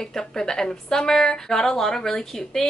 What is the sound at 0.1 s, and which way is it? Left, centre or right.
A woman's voice, centre.